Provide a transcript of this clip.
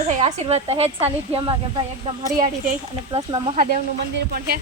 આશીર્વાદ તો હે જ સાનિધ્યમાં કે ભાઈ એકદમ હરિયાળી રહી અને પ્લસમાં મહાદેવનું મંદિર પણ છે.